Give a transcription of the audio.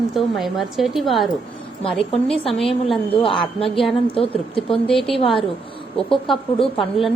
మైమర్చేటివారు. మరికొన్ని సమయములందు ఆత్మజ్ఞానంతో తృప్తి పొందేటివారు. ఒక్కొక్కప్పుడు పనులను.